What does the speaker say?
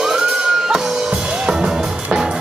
(no speech)